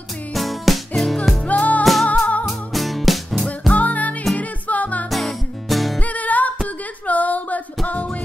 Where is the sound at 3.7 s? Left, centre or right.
Left.